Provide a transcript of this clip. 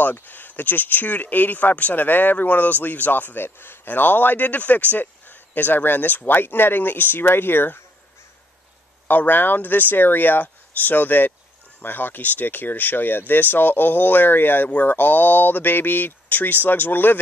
That just chewed 85% of every one of those leaves off of it. And all I did to fix it is I ran this white netting that you see right here around this area so that my hockey stick here to show you this whole area where all the baby tree slugs were living.